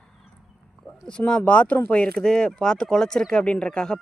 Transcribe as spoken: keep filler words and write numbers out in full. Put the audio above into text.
சும்மா பாத்ரூம் போயிருக்குது, பார்த்து குலைச்சிருக்கு அப்படின்றக்காக.